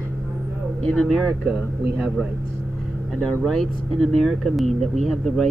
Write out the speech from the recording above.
In America, we have rights. And our rights in America mean that we have the right.